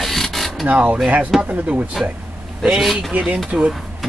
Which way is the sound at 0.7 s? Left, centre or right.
Right.